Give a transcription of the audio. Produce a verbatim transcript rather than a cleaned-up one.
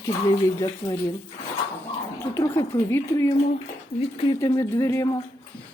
Шкідливі для тварин. То трохи провітрюємо відкритими дверима.